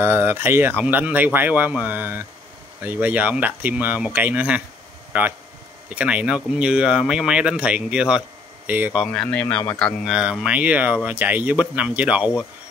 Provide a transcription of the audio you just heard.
Thấy ổng đánh thấy khoái quá mà thì bây giờ ổng đặt thêm một cây nữa ha. Rồi thì cái này nó cũng như mấy cái máy đánh thiền kia thôi. Thì còn anh em nào mà cần máy chạy với bích 5 chế độ.